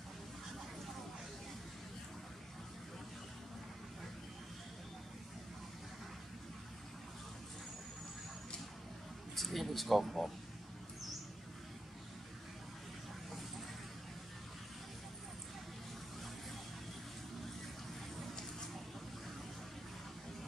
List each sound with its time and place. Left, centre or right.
9.3 s speech: centre